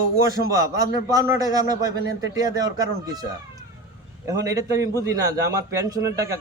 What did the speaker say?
অসম্ভব, আপনার পাওনা টাকা আপনি পাইবেন, এতে টিয়া দেওয়ার কারণ কি স্যার? এখন এটা তো আমি বুঝি না যে আমার পেনশনের টাকা।